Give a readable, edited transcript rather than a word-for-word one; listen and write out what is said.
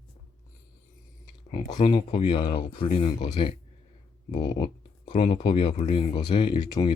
그럼 크로노포비아라고 불리는 것에 뭐 크로노포비아 불리는 것의 일종이.